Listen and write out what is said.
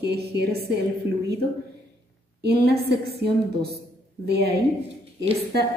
Que ejerce el fluido en la sección 2. De ahí, esta.